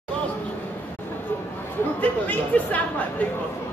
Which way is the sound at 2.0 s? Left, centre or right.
Left.